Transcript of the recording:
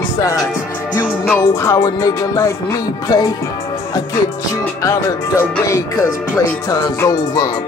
Sides. You know how a nigga like me play. I get you out of the way, cause playtime's over.